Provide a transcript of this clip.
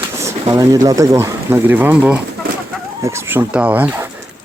Ale nie dlatego nagrywam, bo jak sprzątałem,